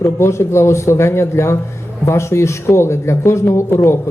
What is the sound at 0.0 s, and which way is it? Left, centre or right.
Speech, left.